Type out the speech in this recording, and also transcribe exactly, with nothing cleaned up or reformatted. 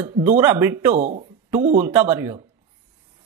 ದೂರ ಬಿಟ್ಟು ಟೂ ಅಂತ ಬರೆಯೋರು.